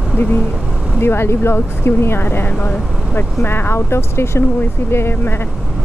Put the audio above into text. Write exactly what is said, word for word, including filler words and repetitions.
दीदी दिवाली व्लॉग्स क्यों नहीं आ रहे हैं और, बट मैं out of station हूँ, इसीलिए मैं।